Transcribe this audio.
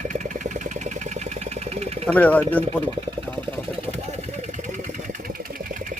தமிழ் இப்படி வந்து போட்டுக்கோ.